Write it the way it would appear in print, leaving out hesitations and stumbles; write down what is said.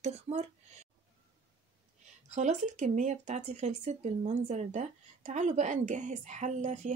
تخمر. خلاص الكمية بتاعتي خلصت بالمنظر ده. تعالوا بقى نجهز حلة فيها.